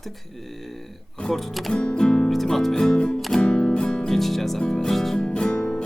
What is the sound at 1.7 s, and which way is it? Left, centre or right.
Music, centre.